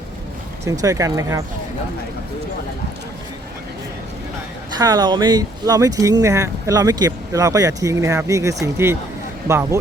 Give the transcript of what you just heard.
จึงช่วยกันนะครับ ถ้าเราไม่ทิ้งนะฮะเราไม่เก็บเราก็อย่าทิ้งนะครับ นี่คือสิ่งที่บ่าวบุ๊